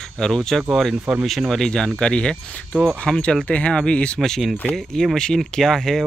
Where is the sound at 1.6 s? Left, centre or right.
Centre.